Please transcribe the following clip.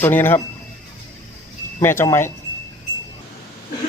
ตัวนี้นะครับ แม่เจ้าไม้